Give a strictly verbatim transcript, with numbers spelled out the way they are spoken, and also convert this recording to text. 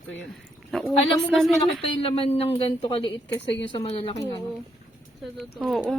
Ito yun. Alam mo, Naubos na nila. mas malaki pa yung laman ng ganito kaliit kaysa yung sa malalaking ano. Sa totoo. Oo.